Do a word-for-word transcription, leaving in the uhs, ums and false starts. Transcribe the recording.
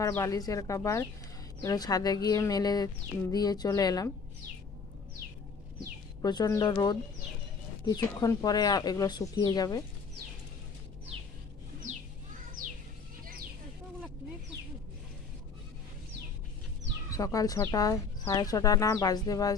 বালিশের কাভার এগুলো ছাদে গিয়ে মেলে দিয়ে চলে এলাম। প্রচণ্ড রোদ, কিছুক্ষণ পরে এগুলো শুকিয়ে যাবে। সকাল ছটা সাড়ে ছটা না বাজতে বাজতে।